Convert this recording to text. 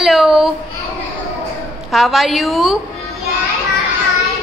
Hello. How are you?